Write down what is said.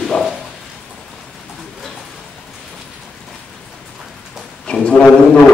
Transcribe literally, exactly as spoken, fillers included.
경솔한 행동을.